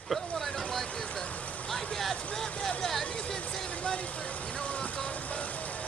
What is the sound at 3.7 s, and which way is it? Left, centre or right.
Vehicle, left.